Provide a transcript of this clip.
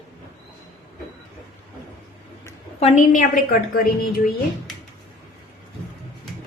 પનીરને આપણે કટ કરીને જોઈએ.